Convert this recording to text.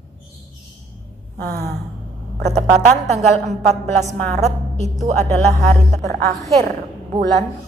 Nah, bertepatan tanggal 14 Maret itu adalah hari terakhir bulan